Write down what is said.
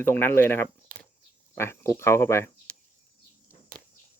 ตรงนั้นเลยนะครับ ไปคลุกเคล้าเข้าไป